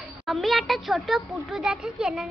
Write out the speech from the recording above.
আমি একটা ছোট পুটু দেখেছি।